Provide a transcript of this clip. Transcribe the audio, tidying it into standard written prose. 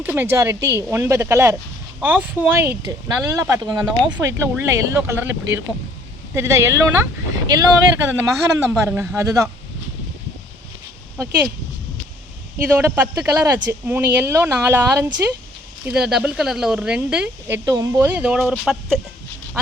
Majority 9 colour. Off white நல்லா பார்த்துக்கோங்க. அந்த ஆஃப் ஒயிட்டில் உள்ள எல்லோ கலரில் இப்படி இருக்கும், தெரியுதா? எல்லோனா எல்லோவாகவே இருக்காது, அந்த மகரந்தம் பாருங்கள், அதுதான். ஓகே, இதோட 10 கலர் ஆச்சு. 3 எல்லோ, 4 ஆரஞ்சு, இதில் டபுள் கலரில் ஒரு 2, 8, 9, இதோட ஒரு 10.